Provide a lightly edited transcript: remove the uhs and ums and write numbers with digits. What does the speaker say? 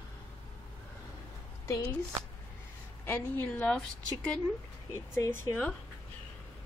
things. And he loves chicken, it says here.